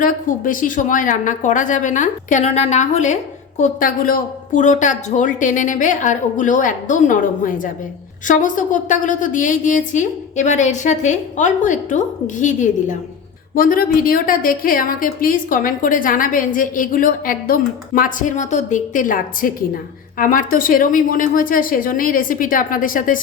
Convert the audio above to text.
খুব বেশি সময় রান্না করা যাবে না, কেননা না হলে কোপ্তাগুলো পুরোটা ঝোল টেনে নেবে আর ওগুলো একদম নরম হয়ে যাবে। সমস্ত কোপ্তাগুলো তো দিয়েই দিয়েছি, এবার এর সাথে অল্প একটু ঘি দিয়ে দিলাম। বন্ধুরা, ভিডিওটা দেখে আমাকে প্লিজ কমেন্ট করে জানাবেন যে এগুলো একদম মাছের মতো দেখতে লাগছে কিনা। আমার তো সেরমই মনে হয়েছে, আর সেজন্যই রেসিপিটা আপনাদের সাথে।